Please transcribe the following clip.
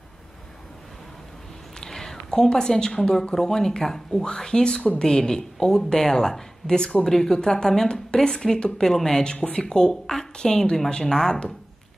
Com o paciente com dor crônica, o risco dele ou dela descobrir que o tratamento prescrito pelo médico ficou aquém do imaginado.